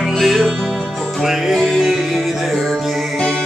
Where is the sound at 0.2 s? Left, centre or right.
Centre.